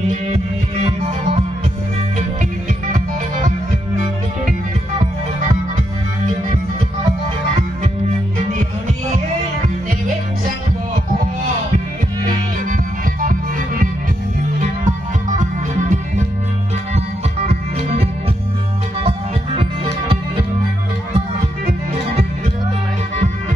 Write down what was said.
เดี๋ยวนี้ในเว้นสั่งบอกพ่อ